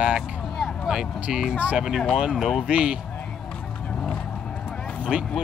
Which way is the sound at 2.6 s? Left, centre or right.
Right.